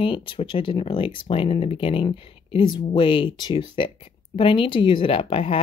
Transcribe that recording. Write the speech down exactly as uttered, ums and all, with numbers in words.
Paint, which I didn't really explain in the beginning. It is way too thick, but I need to use it up. I had